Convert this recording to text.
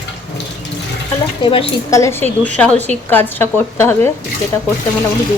চলো এবার শীতকালে সেই দুঃসাহসিক কাজটা করতে হবে, যেটা করতে মোটামুটি 2